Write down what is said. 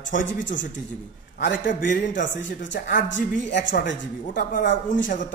6 GB 64 GB. আর একটা variant আছে, সেটা হচ্ছে 8 জিবি 128 জিবি, ওটা আপনারা 19,000।